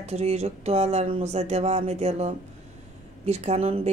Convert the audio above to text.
Yatırıyoruz. Dualarımıza devam edelim. Birkan'ın.